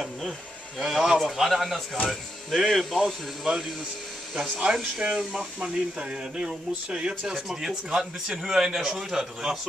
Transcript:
Ne? Ja, aber gerade anders gehalten. Nee, brauchst du nicht, weil das Einstellen macht man hinterher. Ne? Du musst ja jetzt erstmal gucken. Jetzt gerade ein bisschen höher in der Schulter drin. Ach so.